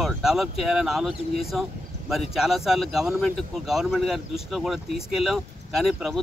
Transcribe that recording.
Develop చేయాలని ఆలోచన చేసాం. మరి చాలాసార్లు గవర్నమెంట్ గారి దృష్టిలో కూడా తీసుకెళ్ళాం. కానీ ప్రభుత్వం.